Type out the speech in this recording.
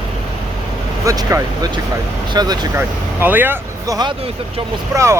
Зачекай, зачекай, ще зачекай. Але я здогадуюся, в чому справа.